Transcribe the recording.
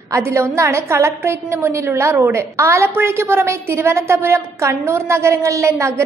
അതിലൊന്നാണ് കളക്ട്രേറ്റിന് മുന്നിലുള്ള റോഡ്. ആലപ്പുഴയ്ക്ക് പുറമെ തിരുവനന്തപുരം, കണ്ണൂർ നഗരങ്ങളിലെ നഗര